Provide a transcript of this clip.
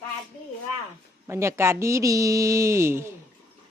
บรรยากาศดีดี